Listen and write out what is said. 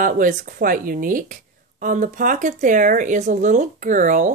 Was quite unique. On the pocket there is a little girl.